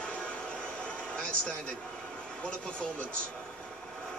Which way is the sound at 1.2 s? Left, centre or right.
Left.